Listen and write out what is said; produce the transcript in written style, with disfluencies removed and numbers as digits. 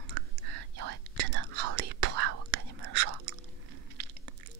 因为真的好离谱啊！我跟你们说。